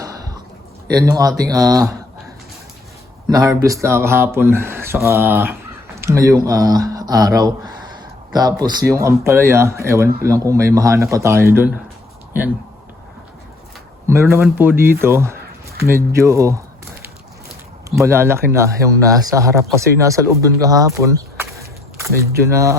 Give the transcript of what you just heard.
Yan yung ating na-harvest kahapon saka ngayong araw. Tapos yung ampalaya, ewan ko lang kung may mahanap pa tayo dun. Yan. Meron naman po dito, medyo malalaki na yung nasa harap kasi nasa loob dun kahapon. Medyo na.